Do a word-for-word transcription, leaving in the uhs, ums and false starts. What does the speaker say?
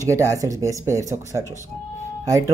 Conjugate acids base pairs ఒకసారి చూసుకోండి. Hydro.